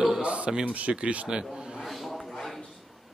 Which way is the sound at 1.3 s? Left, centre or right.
Right.